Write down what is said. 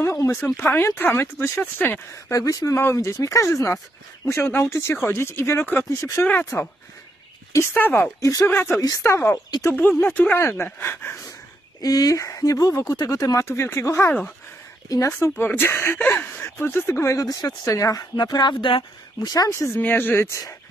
Umysłem pamiętamy to doświadczenie. Bo jak byliśmy małymi dziećmi, każdy z nas musiał nauczyć się chodzić i wielokrotnie się przewracał. I wstawał, i przewracał, i wstawał. I to było naturalne. I nie było wokół tego tematu wielkiego halo. I na snowboardzie podczas tego mojego doświadczenia naprawdę musiałam się zmierzyć.